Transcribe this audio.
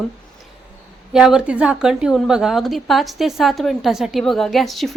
यावरती झाकण ठेवून बघा अगदी 5 ते 7 मिनिटासाठी बघा गॅसची.